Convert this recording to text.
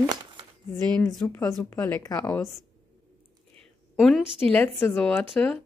Sehen super, super lecker aus. Und die letzte Sorte.